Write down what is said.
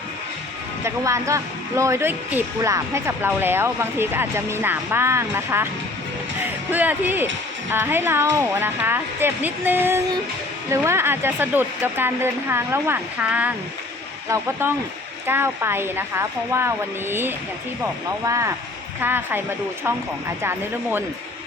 จักรวาลก็โรยด้วยกลีบกุหลาบให้กับเราแล้ว บางทีก็อาจจะมีหนามบ้างนะคะ เพื่อที่ให้เรานะคะ เจ็บนิดนึง หรือว่าอาจจะสะดุดกับการเดินทางระหว่างทาง เราก็ต้องก้าวไปนะคะ เพราะว่าวันนี้อย่างที่บอกเนาะว่า ถ้าใครมาดูช่องของอาจารย์นิรมน